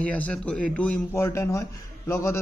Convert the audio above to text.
আহি আছে, তো এইটো ইম্পৰ্টেণ্ট হয়। লগতে।